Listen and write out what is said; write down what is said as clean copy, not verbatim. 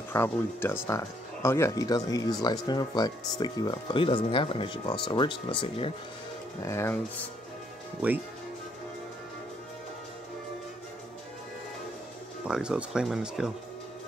Probably does not. Oh yeah, he doesn't. He uses Light Screen Reflect, Sticky Web. So he doesn't even have Energy Ball. So we're just gonna sit here and wait. Politoed's claiming his kill.